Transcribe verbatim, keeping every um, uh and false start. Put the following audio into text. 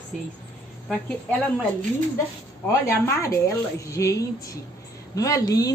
Vocês. Porque ela não é linda? Olha, amarela, gente. Não é linda?